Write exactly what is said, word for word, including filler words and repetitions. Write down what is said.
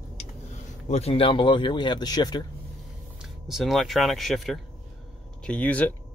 Looking down below here, we have the shifter. This is an electronic shifter. To use it,